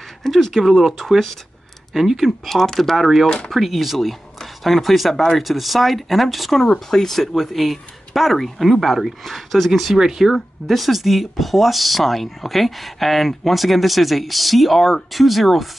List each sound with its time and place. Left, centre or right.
0.2 s speech: centre
5.1 s speech: centre
5.4 s speech: centre
10.3 s speech: centre